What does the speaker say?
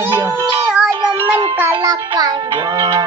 Ini Iron Man kalahkan. Wow.